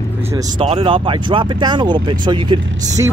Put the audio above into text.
He's going to start it up. I drop it down a little bit so you could see.